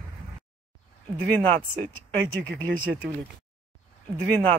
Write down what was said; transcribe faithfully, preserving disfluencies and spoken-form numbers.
Двенадцать. Ай, ты как лосятулик. Двенадцать.